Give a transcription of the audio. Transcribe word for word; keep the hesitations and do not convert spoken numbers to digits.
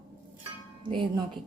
ഇത് നോക്കി.